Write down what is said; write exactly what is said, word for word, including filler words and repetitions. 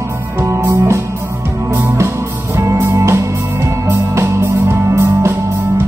(no speech)